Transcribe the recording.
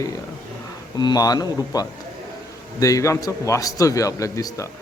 मानव रुपात देवांचं वास्तव्य आपल्याक दिसता.